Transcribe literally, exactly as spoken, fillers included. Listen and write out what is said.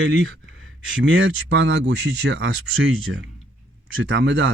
Kielich, śmierć Pana głosicie, aż przyjdzie. Czytamy dalej.